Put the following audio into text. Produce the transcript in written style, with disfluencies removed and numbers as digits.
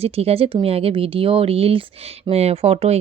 ঠিক আছে, তুমি আগে video, reels, photo.